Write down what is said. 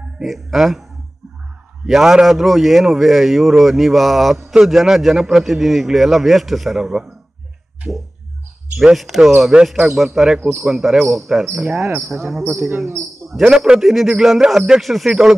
ಯಾರಾದರೂ ಏನು ಇವರು ನೀವು 10 ಜನ ಜನಪ್ರತಿನಿಧಿಗಳು ಎಲ್ಲ ವೇಸ್ಟ್ ಸರ್. ಅವರು ವೇಸ್ಟಾಗಿ ಬರ್ತಾರೆ, ಕೂತ್ಕೊಂತಾರೆ, ಹೋಗ್ತಾ ಇರ್ತಾರೆ. ಯಾರಪ್ಪ ಜನಪ್ರತಿನಿಧಿಗಳು? ಜನಪ್ರತಿನಿಧಿಗಳು ಅಂದರೆ ಅಧ್ಯಕ್ಷರ ಸೀಟ್ ಒಳಗೆ.